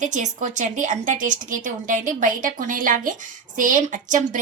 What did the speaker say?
చేసుకోవచ్చండి. అంత టేస్ట్గా అయితే ఉంటాయండి. బయట కొనేలాగే సేమ్ అచ్చం.